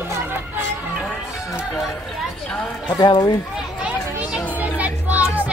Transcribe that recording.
Happy Halloween.